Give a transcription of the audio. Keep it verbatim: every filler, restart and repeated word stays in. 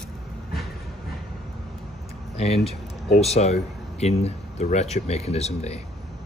And also in the ratchet mechanism there.